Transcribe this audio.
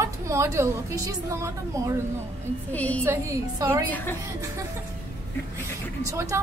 Model, okay? She's not a model, no. It's a he. Sorry. Chota.